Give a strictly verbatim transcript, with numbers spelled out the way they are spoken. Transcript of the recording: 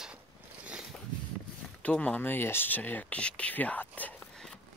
Tu mamy jeszcze jakiś kwiat.